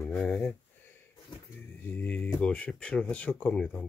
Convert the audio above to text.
이것이 필요했을 겁니다.